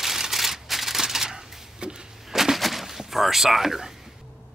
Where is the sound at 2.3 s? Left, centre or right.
Centre.